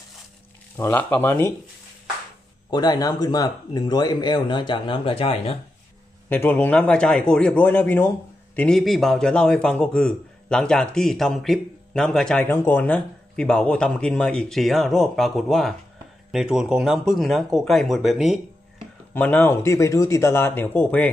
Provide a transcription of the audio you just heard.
เอาละประมาณนี้ ก็ได้น้ำขึ้นมา 100 ml นะจากน้ำกระชายนะ ในส่วนของน้ำกระชายก็เรียบร้อยนะพี่น้อง ทีนี้พี่บ่าวจะเล่าให้ฟังก็คือ หลังจากที่ทำคลิปน้ำกระชายครั้งก่อนนะ พี่บ่าวก็ทำกินมาอีก 4-5 รอบปรากฏว่า ในส่วนของน้ำผึ้งนะก็ใกล้หมดแบบนี้ มะนาวที่ไปซื้อที่ตลาดเนี่ยก็แพง